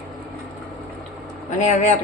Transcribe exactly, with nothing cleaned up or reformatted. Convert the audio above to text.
અને હવે આપણે.